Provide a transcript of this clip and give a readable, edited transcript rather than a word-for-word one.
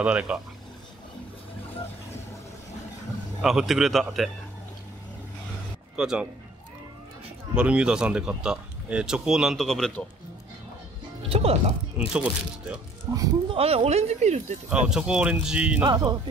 誰か。あ、振ってくれた、手。母ちゃん、バルミューダさんで買った、チョコなんとかブレッド。チョコだった？うん、チョコって言ってたよ。あれ、オレンジピールって言って。あ、チョコオレンジなんとか。あ、そう。